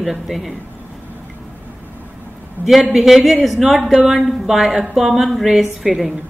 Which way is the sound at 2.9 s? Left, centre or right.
Centre.